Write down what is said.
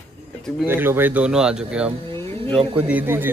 देख लो भाई दोनों आ चुके हैं हम, जो आपको दीदी।